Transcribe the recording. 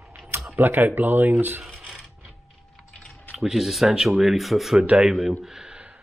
Blackout blinds, which is essential really for a day room.